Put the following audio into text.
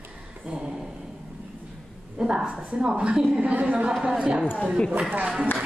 E basta, se no poi non raccontiamo questo libro.